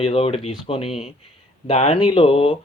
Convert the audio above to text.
ఏదో ఒకటి తీసుకొని దానిలో.